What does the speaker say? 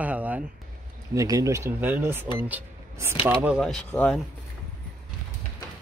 Herein. Wir gehen durch den Wellness- und Spa-Bereich rein.